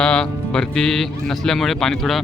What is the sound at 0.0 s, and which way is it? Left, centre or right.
Speech, centre.